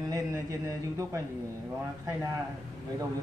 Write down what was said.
Lên trên YouTube anh thì có China với đầu.